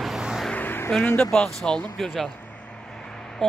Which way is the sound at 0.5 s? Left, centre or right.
Left.